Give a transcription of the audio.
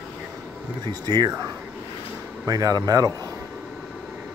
Look at these deer. Made out of metal.